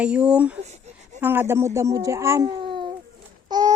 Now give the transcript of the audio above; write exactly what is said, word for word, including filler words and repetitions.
Yung mga damo-damo dyan.